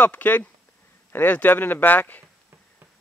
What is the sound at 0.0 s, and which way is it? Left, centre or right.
Speech, left.